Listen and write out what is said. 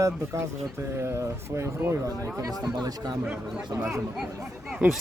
Доказувати своєю грою, а не якимись там балачками за межами поля. Ну,